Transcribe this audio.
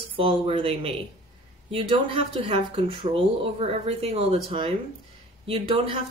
Fall where they may. You don't have to have control over everything all the time. You don't have